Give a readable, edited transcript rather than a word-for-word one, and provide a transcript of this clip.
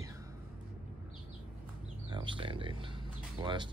Outstanding. Last.